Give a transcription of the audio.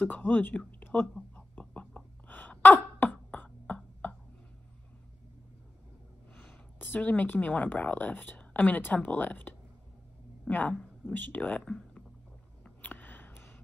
Psychology. Ah! This is really making me want a brow lift. I mean a temple lift. Yeah, we should do it.